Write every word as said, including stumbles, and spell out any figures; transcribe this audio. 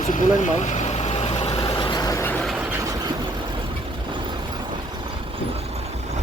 হচ্ছে গোলাইয়ের মাল।